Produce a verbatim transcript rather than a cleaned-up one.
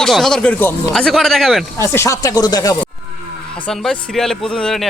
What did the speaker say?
হাজার করে কম। আচ্ছা, কটা দেখাবেন? আজকে সাতটা গরু দেখাবো। হাসান ভাই, সিরিয়ালে প্রথমে নিয়ে।